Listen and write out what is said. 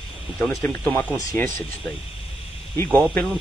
Então nós temos que tomar consciência disso daí. Igual pelo